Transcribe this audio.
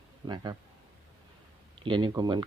นะครับ เหรียญนี้ก็เหมือน